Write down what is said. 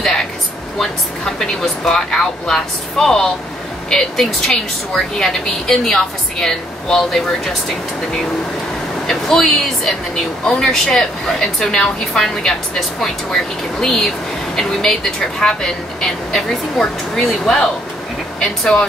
That because once the company was bought out last fall, things changed to where he had to be in the office again while they were adjusting to the new employees and the new ownership. Right. And so now he finally got to this point to where he can leave, and we made the trip happen, and everything worked really well. Mm-hmm. And so I